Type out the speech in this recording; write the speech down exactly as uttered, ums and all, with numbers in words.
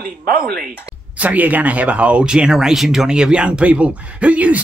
Moly! So you're going to have a whole generation, Johnny, of young people who used